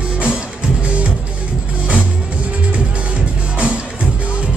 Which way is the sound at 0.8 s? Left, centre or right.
Right.